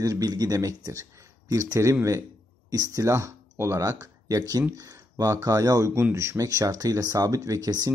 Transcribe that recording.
Bilgi demektir. Bir terim ve istilah olarak yakin, vakaya uygun düşmek şartıyla sabit ve kesin.